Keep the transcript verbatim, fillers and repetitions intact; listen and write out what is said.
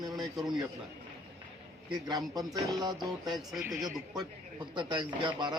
निर्णय करून घेतला की ग्रामपंचायतीला जो टॅक्स आहे त्याच्या दुप्पट फक्त टॅक्स घ्या, बारा.